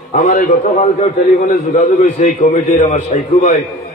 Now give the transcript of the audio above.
আমার এই গতকালকেও টেলিফোনে যোগাযোগ হয়েছে এই কমিটির আমার সাইকু ভাই।